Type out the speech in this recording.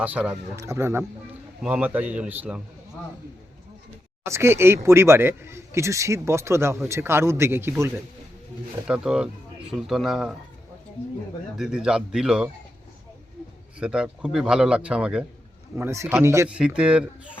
আশা রাখবো। আপনার নাম? মোহাম্মদ আজিজুল ইসলাম। আজকে এই পরিবারে কিছু শীত বস্ত্র দেওয়া হয়েছে, কার উদ্যোগে, কি বলবেন? এটা তো সুলতানা দিদি যা দিল সেটা খুবই ভালো লাগছে আমাকে। মানে সে কি ঠান্ডা নিজের শীতের